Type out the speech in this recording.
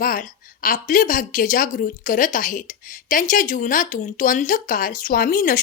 बाळ आपले भाग्य जागृत करत आहेत. त्यांच्या जीवनातून तो अंधकार स्वामी नष्ट.